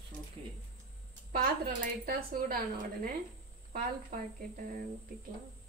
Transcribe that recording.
Okay. பாத்திரம் லைட்டாக சூடான உடனே பால் பாக்கெட்டை ஊற்றிக்கலாம்.